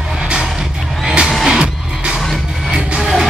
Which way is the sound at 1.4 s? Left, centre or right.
Right.